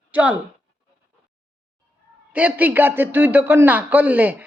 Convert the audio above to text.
চল। তে ঠিক আছে, তুই তখন না করলে।